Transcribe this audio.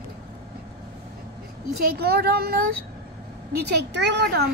You take more dominoes. You take 3 more dominoes.